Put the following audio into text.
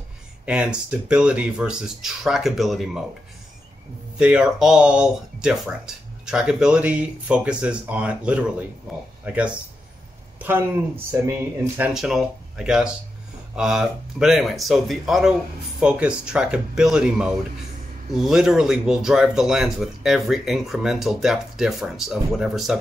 And stability versus trackability mode. They are all different. Trackability focuses on literally, well, I guess, pun semi-intentional, I guess. But anyway, so the autofocus trackability mode literally will drive the lens with every incremental depth difference of whatever subject.